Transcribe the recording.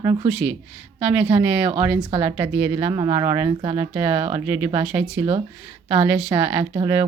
আপনার খুশি। তো আমি এখানে অরেঞ্জ কালারটা দিয়ে দিলাম। আমার অরেঞ্জ কালারটা অলরেডি বাসায় ছিল। তাহলে একটা হলে।